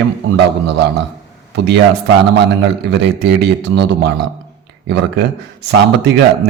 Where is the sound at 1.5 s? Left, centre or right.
Right.